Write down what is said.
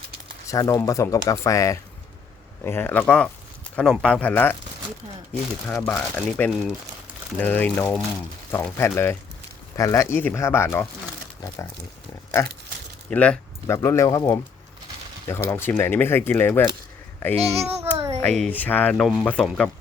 ชานมผสมกับกาแฟ นี่ฮะแล้วก็ขนมปังแผ่นละ 25 25 บาท อันนี้เป็น เนยนม 2 แผ่นเลย แผ่นละ 25 บาทเนาะหน้าตานี้อ่ะ กินเลยแบบรวดเร็วครับผม เดี๋ยวขอลองชิมหน่อยนี่ไม่เคยกินเลยเพื่อน ไอชานมผสมกับ